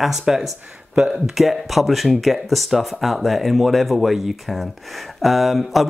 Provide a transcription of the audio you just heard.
aspects, but get publishing, get the stuff out there in whatever way you can. I